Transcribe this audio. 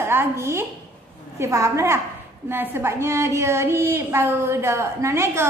Lagi. Saya faham lah. Nah, sebabnya dia ni baru dah nak nego.